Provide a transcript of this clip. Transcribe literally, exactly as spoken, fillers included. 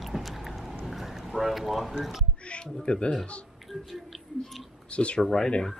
Brian Walker. Look at this. This is for writing.